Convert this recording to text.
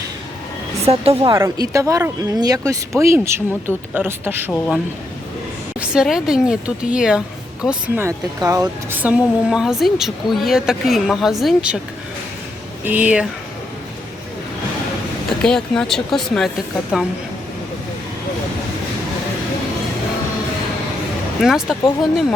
За товаром. І товар якось по-іншому тут розташований. Всередині тут є косметика. От в самому магазинчику є такий магазинчик і таке, як наче косметика там. У нас такого немає.